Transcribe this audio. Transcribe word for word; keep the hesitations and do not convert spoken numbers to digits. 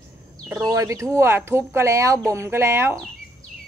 โรยไปทั่วทุบก็แล้วบ่มก็แล้ว